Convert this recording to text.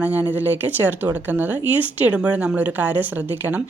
ഞാനിതിലേക്ക് ചേർത്ത് കൊടുക്കുന്നത്. ഈസ്റ്റ് ഇടുമ്പോൾ നമ്മളൊരു കാര്യം ശ്രദ്ധിക്കണം.